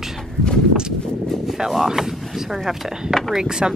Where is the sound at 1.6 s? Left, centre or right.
Centre.